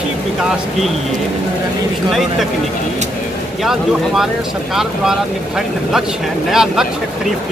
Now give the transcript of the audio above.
विकास के लिए कुछ नई तकनीकी या जो हमारे सरकार द्वारा निर्धारित लक्ष्य है, नया लक्ष्य है खरीफ।